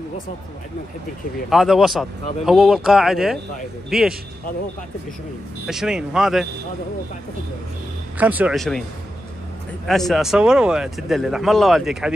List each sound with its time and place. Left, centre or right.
1.5 s speech: centre
5.7 s speech: centre
8.2 s speech: centre
9.8 s speech: centre